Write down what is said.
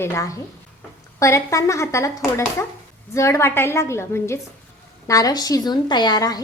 आहे. परतताना हाताला थोडंसं जड वाटायला लागलं म्हणजेच नारळ शिजून तयार आहे.